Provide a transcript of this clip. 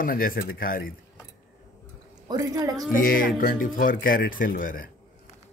ना जैसे दिखा रही थी। ओरिजिनल। ये 24 कैरेट सिल्वर है।